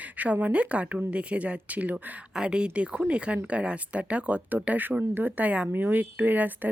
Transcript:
সমানে কার্টুন দেখে যাচ্ছিল। আর এই দেখুন এখানকার রাস্তাটা কতটা সুন্দর, তাই আমিও একটু এই রাস্তার।